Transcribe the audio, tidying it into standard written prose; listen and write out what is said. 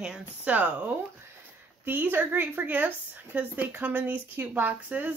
So these are great for gifts because they come in these cute boxes.